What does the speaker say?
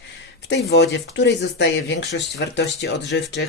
W tej wodzie, w której zostaje większość wartości odżywczych.